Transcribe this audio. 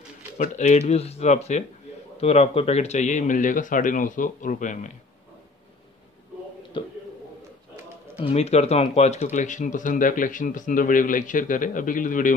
But rate भी उस हिसाब से है। तो अगर आपको पैकेट चाहिए ये मिल जाएगा 950 रुपये में। तो उम्मीद करता हूँ आपको आज का कलेक्शन पसंद आया। कलेक्शन पसंद हो वीडियो को लाइक शेयर करें। अभी के लिए वीडियो।